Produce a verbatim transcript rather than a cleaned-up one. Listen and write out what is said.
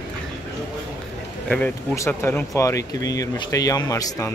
Evet, Bursa Tarım Fuarı iki bin yirmi üçte Yanmar standı.